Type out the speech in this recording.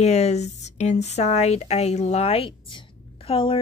Is inside a light color.